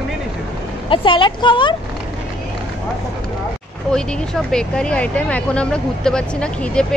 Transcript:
আর salad খাওয়ার? ওইদিকে সব বেকারি আইটেম। এখন আমরা ঘুরতে পারছি না, খিদে।